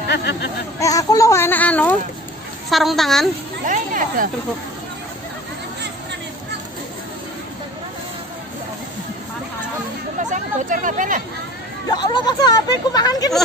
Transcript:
Aku lo enak anu sarung tangan. Lah ini ada. Mas aku bocor kabeh lah. Ya Allah, masa HP ku mangan kene.